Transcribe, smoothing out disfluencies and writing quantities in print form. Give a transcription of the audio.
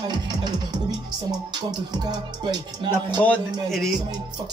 Ay ubbi sama compte Kpay. La prod, elle est